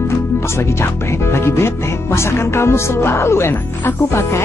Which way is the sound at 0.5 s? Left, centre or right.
Left.